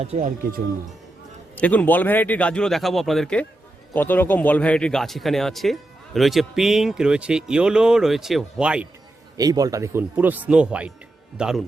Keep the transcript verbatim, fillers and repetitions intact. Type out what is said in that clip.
আছে, আর কিছু না। দেখুন, বল ভ্যারাইটির গাছগুলো দেখাবো আপনাদেরকে, কত রকম বল ভ্যারাইটির গাছ এখানে আছে। রয়েছে পিঙ্ক, রয়েছে ইয়েলো, রয়েছে হোয়াইট। এই বলটা দেখুন, পুরো স্নো হোয়াইট, দারুণ।